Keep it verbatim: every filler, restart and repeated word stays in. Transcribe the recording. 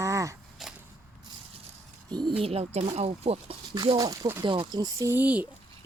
นี่เราจะมาเอาพวกยอดพวกดอกจังซี่